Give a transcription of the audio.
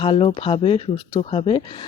ভালোভাবে, সুস্থভাবে।